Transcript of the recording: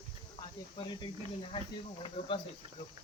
आता एक पर्यटक दिले ना, ते गप असायचं गप.